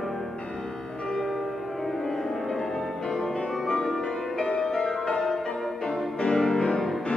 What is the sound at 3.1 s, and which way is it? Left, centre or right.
Music, centre.